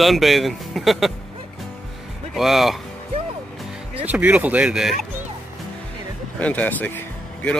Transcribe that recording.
Sunbathing. Wow. Such a beautiful day today. Fantastic. Good.